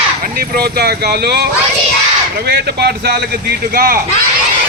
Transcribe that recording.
అన్ని ప్రోత్సాహకాలు ప్రైవేటు పాఠశాలకు దీటుగా.